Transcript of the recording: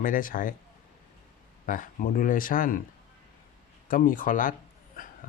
ไม่ได้ใช้ ไป modulation ก็มี chorus.